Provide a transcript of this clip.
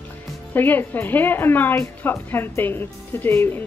So yeah, so here are my top 10 things to do in